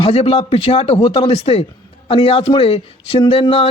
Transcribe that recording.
भाजपला पिछेहाट होताना दिसते आणि याचमुळे शिंदेंना.